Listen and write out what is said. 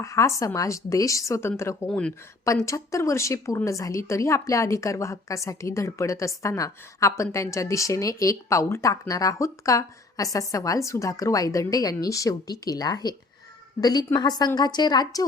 हा समाज देश स्वतंत्र होऊन 75 वर्षे पूर्ण झाली तरी आपल्या अधिकार व हक्कासाठी धडपडत असताना आपण त्यांच्या दिशेने एक पाऊल टाकणार आहोत का, असा सवाल सुधाकर वायदंडे यांनी शेवटी केला आहे. दलित महासंघाचे राज्य.